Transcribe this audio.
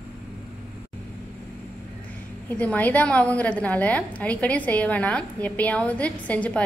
இது மைதா மாவுங்கிறதுனால அடிக்கடி செய்ய வேணாம், எப்பயாவது செஞ்சு பாருங்க.